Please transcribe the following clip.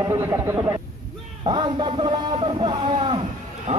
Dekat kepada angkat bola berbahaya.